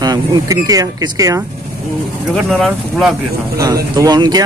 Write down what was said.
हाँ, किनके यहाँ, किसके यहाँ? जगत नारायण शुक्ला के यहाँ। हाँ, तो वो उनके।